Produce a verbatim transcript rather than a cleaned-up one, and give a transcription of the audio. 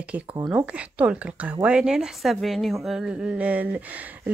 كيكونوا كيحطوا لك القهوة، يعني على حساب يعني.